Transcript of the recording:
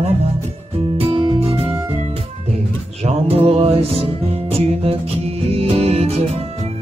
La main. Des gens mourraient si tu me quittes.